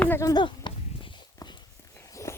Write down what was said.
Chong do.